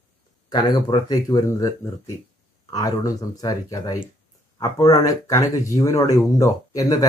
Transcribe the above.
കനക് പുറത്തേക്ക് വരുന്നത് നിർത്തി. ആരോടും സംസാരിക്കാതായി. അപ്പോഴാണ് കനക് ജീവനോടെ ഉണ്ടോ എന്ന